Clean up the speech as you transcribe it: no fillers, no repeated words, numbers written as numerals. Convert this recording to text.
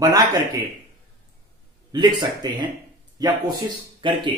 बना करके लिख सकते हैं या कोशिश करके।